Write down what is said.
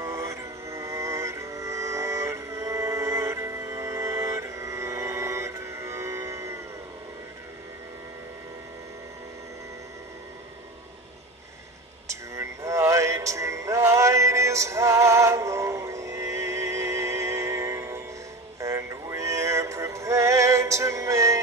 Tonight, tonight is Halloween, and we're prepared to make.